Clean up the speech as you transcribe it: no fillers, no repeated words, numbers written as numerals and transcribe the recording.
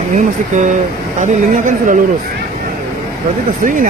Ini masih ke tadi linknya kan sudah lurus. Berarti ke sini.